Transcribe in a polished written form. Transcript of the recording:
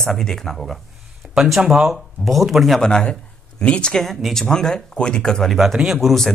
ऐसा भी देखना होगा। पंचम भाव बहुत बढ़िया बना है, नीच के हैं, नीच भंग है, कोई दिक्कत वाली बात नहीं है। गुरु से।